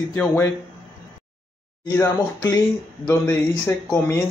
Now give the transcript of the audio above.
Sitio web y damos clic donde dice comienza.